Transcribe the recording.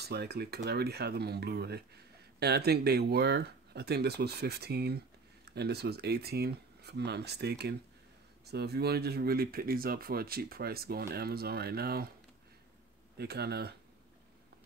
Likely, because I already have them on Blu-ray. And I think this was 15 and this was 18, if I'm not mistaken. So if you want to just really pick these up for a cheap price, go on Amazon right now. They kind of